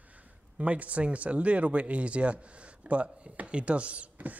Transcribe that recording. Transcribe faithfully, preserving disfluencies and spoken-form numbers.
Makes things a little bit easier, but it does.